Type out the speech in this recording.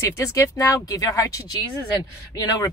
Receive this gift now, give your heart to Jesus and, you know,